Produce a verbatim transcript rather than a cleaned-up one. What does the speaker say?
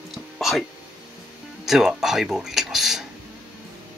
はい。では、ハイボールいきます。